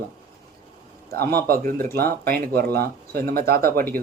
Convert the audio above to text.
அம்மா அப்பாவுக்கு இருந்திருக்கலாம், பையனுக்கு வரலாம். ஸோ இந்த மாதிரி தாத்தா பாட்டிக்கு.